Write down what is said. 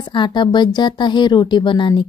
आटा बच जाता है रोटी बनाने।